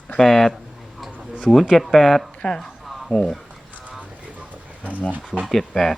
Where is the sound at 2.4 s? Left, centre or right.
Left.